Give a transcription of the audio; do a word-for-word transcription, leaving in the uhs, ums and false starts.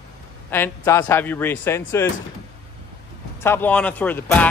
And it does have your rear sensors. Tub liner through the back.